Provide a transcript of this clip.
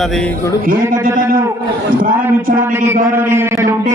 ఈ యొక్క జతను ప్రారంభించడానికి గౌరవనీయులైనటువంటి.